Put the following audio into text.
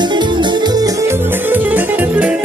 (no speech)